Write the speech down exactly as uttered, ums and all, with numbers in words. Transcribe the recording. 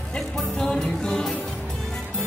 De Puerto Rico.